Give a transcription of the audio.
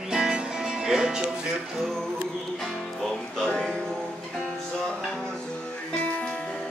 Nghe trong đêm thâu vòng tay ôm rã rời.